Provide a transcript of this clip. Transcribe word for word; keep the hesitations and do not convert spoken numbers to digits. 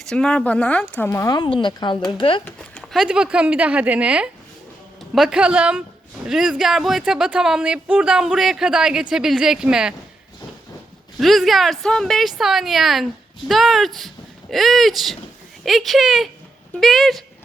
Şimdi ver bana. Tamam, bunu da kaldırdık. Hadi bakalım bir daha dene. Bakalım Rüzgar bu etabı tamamlayıp buradan buraya kadar geçebilecek mi? Rüzgar, son beş saniyen. dört, üç, iki, bir.